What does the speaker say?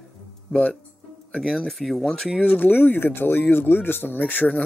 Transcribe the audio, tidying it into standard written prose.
But again, if you want to use glue, you can totally use glue just to make sure none